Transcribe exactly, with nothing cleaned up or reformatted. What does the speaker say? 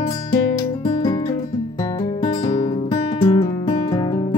(no speech)